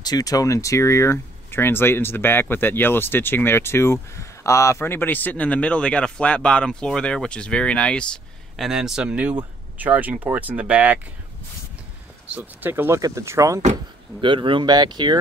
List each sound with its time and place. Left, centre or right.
0.0 s speech: left; by 8.2 s centre
8.5 s speech: centre
12.3 s speech: right
14.2 s speech: right